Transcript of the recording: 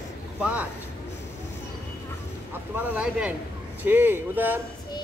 5। अब तुम्हारा right hand 6 उधर।